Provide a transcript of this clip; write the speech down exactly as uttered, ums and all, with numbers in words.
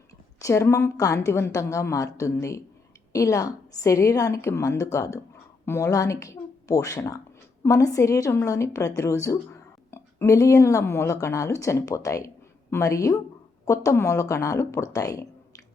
చర్మం కాంతివంతంగా మారుతుంది. ఇలా శరీరానికి మందు కాదు, మూలానికి పోషణ. మన శరీరంలోని ప్రతిరోజు మిలియన్ల మూలకణాలు చనిపోతాయి మరియు కొత్త మూలకణాలు పుడతాయి.